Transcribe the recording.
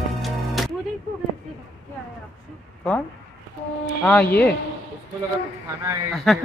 वो देखो कैसे भाग के आया अक्षु। कौन? हाँ ये। उसको लगा कुछ खाना है।